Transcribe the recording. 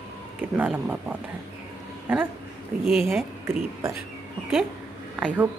कितना लंबा पौधा है, है ना। तो ये है creeper. Okay, I hope.